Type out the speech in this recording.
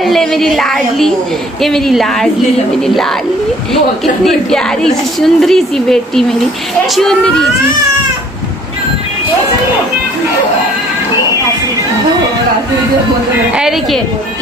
ले मेरी लाडली, ये मेरी लाडली, ये मेरी लाडली, कितनी प्यारी सी सुंदरी सी बेटी मेरी, चुंदरी सी। अरे देखिए।